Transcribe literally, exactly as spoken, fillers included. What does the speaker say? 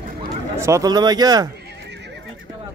Sotildimi aka?